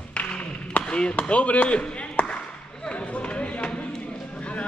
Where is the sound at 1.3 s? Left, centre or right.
Left.